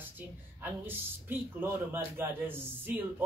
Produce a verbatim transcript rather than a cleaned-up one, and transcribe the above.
And we speak, Lord Almighty God, the zeal.